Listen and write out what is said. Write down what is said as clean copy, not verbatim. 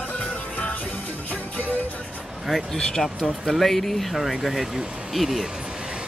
All right, just dropped off the lady. All right, go ahead, you idiot.